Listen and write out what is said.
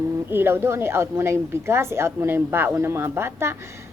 ilaw doon, i-out mo na yung bigas, i-out mo na yung baon ng mga bata.